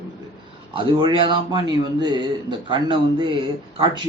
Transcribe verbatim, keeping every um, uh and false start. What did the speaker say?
அது வழியாக தான்ப்பா நீ வந்து இந்த கண்ணை வந்து காட்சி.